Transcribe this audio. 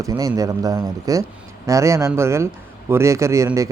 பார்த்திங்கன்னா இந்த இடம் தாங்க இருக்குது. நிறையா நண்பர்கள் 1 ஏக்கர் 2 ஏக்கர்.